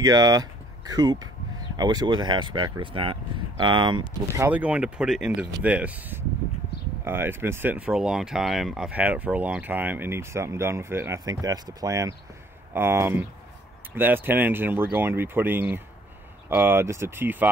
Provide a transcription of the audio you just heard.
Coupe. I wish it was a hatchback, but it's not. We're probably going to put it into this. It's been sitting for a long time. I've had it for a long time. It needs something done with it, and I think that's the plan. The S10 engine, we're going to be putting just a T5.